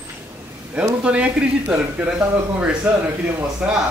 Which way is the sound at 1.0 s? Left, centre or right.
Centre.